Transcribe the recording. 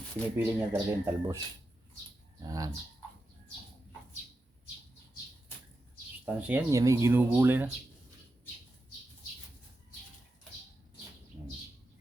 Pinipili niya talaga yung talbos. Yan. Sustansya yan, yan ay ginugulay na.